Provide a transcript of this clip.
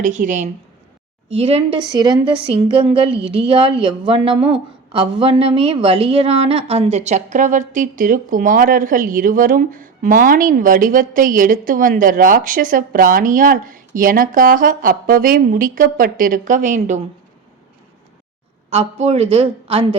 படுகிறேன். இரண்டு சிறந்த சிங்கங்கள் இடியால் எவ்வண்ணமோ அவ்வண்ணமே வலியரான அந்தச் சக்கரவர்த்தி திருக்குமாரர்கள் இருவரும் மானின் வடிவத்தை எடுத்து வந்த ராட்சச பிராணியால் எனக்காக அப்பவே முடிக்கப்பட்டிருக்க வேண்டும். அப்பொழுது அந்த